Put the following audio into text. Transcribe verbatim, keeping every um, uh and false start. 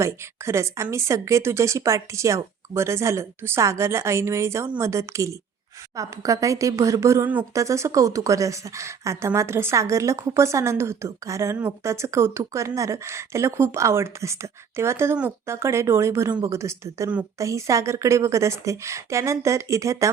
बाई, खरंच आम्ही सगळे तुझ्याशी पाठीशी आहोत. बरं झालं तू सागरला ऐनवेळी जाऊन मदत केली. बापू काका इथे भरभरून मुक्ताचं असं कौतुक करत असतात. आता मात्र सागरला खूपच आनंद होतो, कारण मुक्ताचं कौतुक करणारं त्याला खूप आवडत असतं. तेव्हा तर तो मुक्ताकडे डोळे भरून बघत असतो, तर मुक्ता ही सागरकडे बघत असते. त्यानंतर इथे आता.